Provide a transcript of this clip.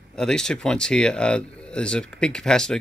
These 2 points here, there's a big capacitor.